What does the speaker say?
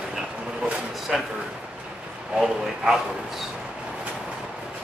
Now I'm going to go from the center all the way outwards.